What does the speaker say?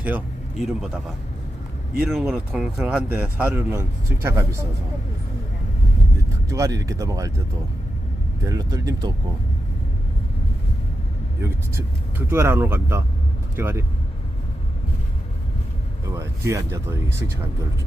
같아요. 이름 보다가 이런 거는 텅텅한데 사륜은 승차감이 있어서 턱주가리 이렇게 넘어갈 때도 별로 떨림도 없고. 여기 턱주가리 안으로 갑니다. 턱주가리 이거 뒤에 앉아도 승차감이 별로.